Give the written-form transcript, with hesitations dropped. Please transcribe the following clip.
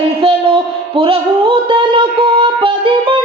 ಪುರಹೂತನು ಕೋಪದಿ.